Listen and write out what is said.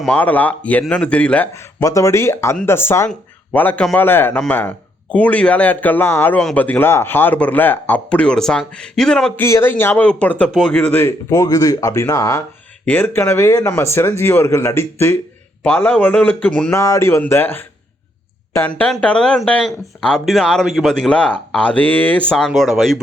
மாடலா என்னன்னு தெரியல. மற்றபடி அந்த சாங் வழக்கமால நம்ம கூலி வேலையாட்கள்லாம் ஆடுவாங்க பார்த்தீங்களா ஹார்பரில், அப்படி ஒரு சாங். இது நமக்கு எதை ஞாபகப்படுத்த போகுது அப்படின்னா, ஏற்கனவே நம்ம சிரஞ்சீவி அவர்கள் நடித்து பல வருடங்களுக்கு முன்னாடி வந்த done done டடன் done அப்படின்னு ஆரம்பிக்கும் பார்த்தீங்களா, அதே சாங்கோட வைப்.